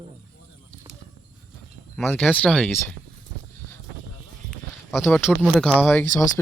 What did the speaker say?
মাছ ঘ্যাসরা হয়ে গেছে অথবা ঠোঁট মুঠে ঘা হয়ে গেছে। হসপিটাল।